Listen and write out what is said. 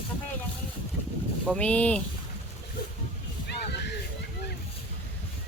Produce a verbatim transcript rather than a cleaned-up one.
กาแฟยังมี บ่มี